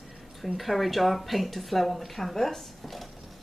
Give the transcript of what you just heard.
to encourage our paint to flow on the canvas.